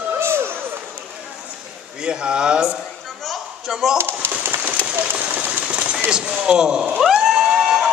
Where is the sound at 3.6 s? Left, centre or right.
Centre.